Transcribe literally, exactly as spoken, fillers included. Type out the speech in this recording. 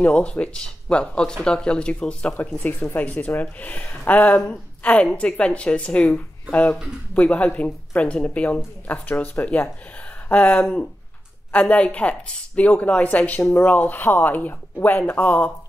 North, which, well, Oxford Archaeology, full stop, I can see some faces around, um, and Adventures, who uh, we were hoping Brendan would be on after us, but yeah. Um, and they kept the organisation morale high when our